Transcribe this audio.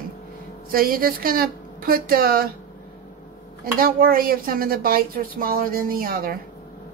So you're just going to put the, and don't worry if some of the bites are smaller than the other.